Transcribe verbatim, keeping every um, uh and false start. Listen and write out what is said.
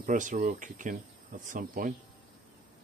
Compressor will kick in at some point.